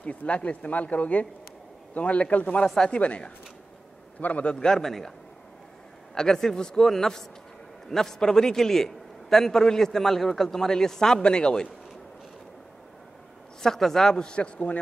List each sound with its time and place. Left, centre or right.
0.0 s a man's voice: left
3.0 s speech: left
4.6 s a man's voice: centre
6.1 s a man's voice: centre
13.6 s a man's voice: centre